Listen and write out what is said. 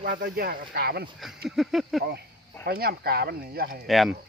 ว่าแต่ยากกามัน เอาพยายามกามันนี่อย่าให้ แอน